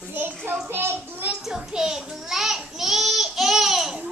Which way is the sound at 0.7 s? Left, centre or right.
Right.